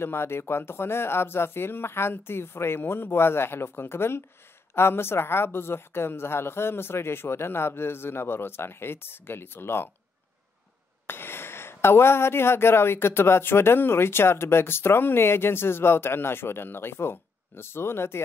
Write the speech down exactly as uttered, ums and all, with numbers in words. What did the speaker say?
ልማደይ እኳ እንተኾነ ኣብዛ ፊልም ሓንቲ frame እውን ብዋዛ ኣይሕለፍኩን ክብል ኣብ ምስራሓ ብዙሕ ከም ዝሃለኸ ምስ ሬድዮ ሽወደን ኣብ ዝነበሮ ጻንሒት ገሊጹ ኣሎ። ኣወሃሃዲ ሃገራዊ ክትባት ሽወደን ሪቻርድ በግስትሮም ንኤጀንሲ ህዝባዊ ጥዕና ሽወደን ነቒፉ። ንሱ ነቲ።